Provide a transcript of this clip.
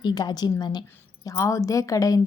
ಈ ಗಾಜಿನ ಮನೆ. ಯಾವುದೇ ಕಡೆಯಿಂದ.